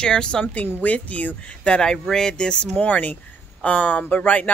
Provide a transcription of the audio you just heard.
Share something with you that I read this morning. But right now,